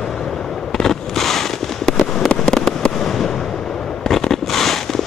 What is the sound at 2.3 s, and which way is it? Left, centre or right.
Fireworks, centre.